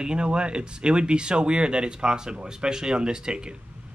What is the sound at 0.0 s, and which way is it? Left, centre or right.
Speech, right.